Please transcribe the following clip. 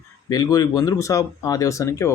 ಬೆಲ್ಗೂರಿಗೆ ಬಂದರೂ ಸಹ ಆ ದೇವಸ್ಥಾನಕ್ಕೆ.